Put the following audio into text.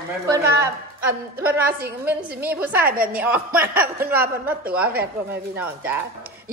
เพิ่นว่ามันสิมีผู้ชายแบบนี้ออกมา เพิ่นว่าเพิ่นมาตั๋วแพท พ่อแม่พี่น้องจ๋า